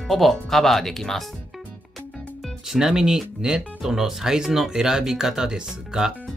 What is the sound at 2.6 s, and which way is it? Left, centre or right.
Speech, centre.